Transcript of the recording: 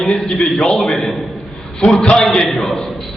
Gibi yol verin. Furkan geliyor.